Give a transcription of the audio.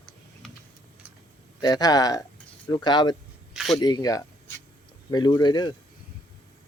แต่ถ้าลูกค้าไปพ่นเองอะ ไม่รู้ด้วยเด้อ